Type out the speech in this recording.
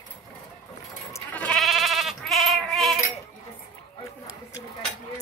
Do that, you just open up this little gate here.